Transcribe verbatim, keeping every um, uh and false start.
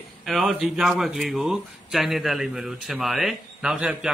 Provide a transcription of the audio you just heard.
အဲ့တော့ဒီပြကွက်ကလေးကိုကြိုက်နှစ်သက်လိမ့်မယ်လို့ထင်ပါတယ်။နောက်ထပ်ပြ